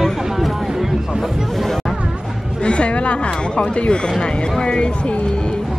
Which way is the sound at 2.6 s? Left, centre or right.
Left.